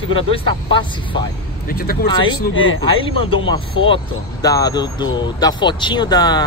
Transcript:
Configurador está Pacify. A gente até conversou isso no grupo. Aí ele mandou uma foto da fotinho da.